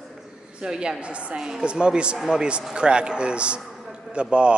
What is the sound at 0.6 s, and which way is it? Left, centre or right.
A man's voice, right.